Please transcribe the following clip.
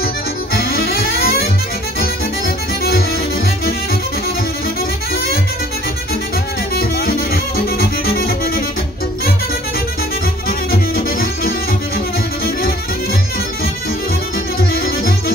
(no speech)